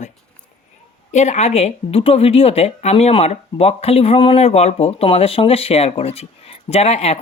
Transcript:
এর আগে দুটো ভিডিওতে আমি আমার বকখালি ভ্রমণের গল্প তোমাদের সঙ্গে শেয়ার করেছি। যারা